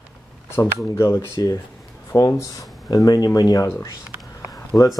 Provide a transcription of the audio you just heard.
Samsung Galaxy phones, and many, many others. Let's